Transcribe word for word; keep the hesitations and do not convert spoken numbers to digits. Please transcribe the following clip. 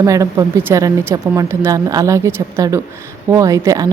Madam పంపించారని చెప్పమంటుంది. అలాగే చెప్తాడు. ఓ అయితే.